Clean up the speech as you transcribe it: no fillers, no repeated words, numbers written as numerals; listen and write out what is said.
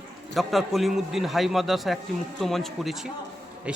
Doctor Kalimuddin high মাদ্রাসা একটি মুক্ত মঞ্চ করেছি। এই।